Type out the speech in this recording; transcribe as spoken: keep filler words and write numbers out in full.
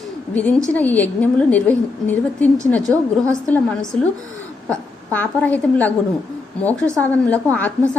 విధించిన ఈ యజ్ఞములు నిర్వహి నిర్వర్తించినచో గృహస్థుల మనసులు పాపరహితములగును. మోక్ష సాధనములకు ఆత్మ.